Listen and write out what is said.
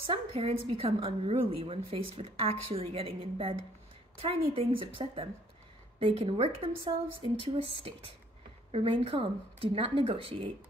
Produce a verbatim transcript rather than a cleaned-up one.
Some parents become unruly when faced with actually getting in bed. Tiny things upset them. They can work themselves into a state. Remain calm. Do not negotiate.